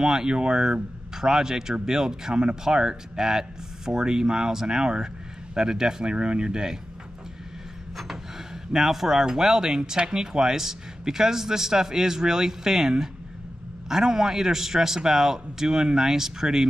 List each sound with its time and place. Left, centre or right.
0.0 s speech: right
8.7 s speech: centre